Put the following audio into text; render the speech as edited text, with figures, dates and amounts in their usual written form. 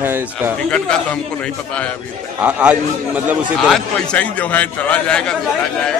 है इसका? टिकट का तो हमको नहीं पता है अभी तक। आज मतलब उसी तरह आज तो ऐसा ही जो है चला जाएगा, देखा जाएगा।